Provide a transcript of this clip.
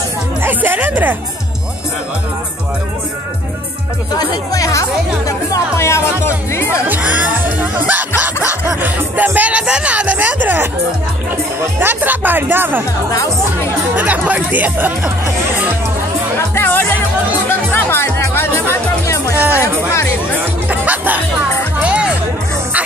É sério, André? Só a gente foi rápido, como apanhava todo dia. Também era danada, né, André? Dá trabalho, dava? Dá um pouquinho. Dá um pouquinho. Até hoje ele continua dando trabalho, né? Agora não é mais pra minha mãe, agora é pro marido, né?